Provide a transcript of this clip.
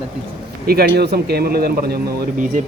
ഈ കഴിഞ്ഞ ദിവസം കെ മുരളീധരൻ പറഞ്ഞു ഒരു BJP.